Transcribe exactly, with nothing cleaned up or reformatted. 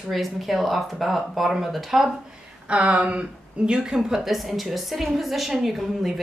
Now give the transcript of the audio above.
Raise Michaela off the bottom of the tub. Um, you can put this into a sitting position. You can leave it.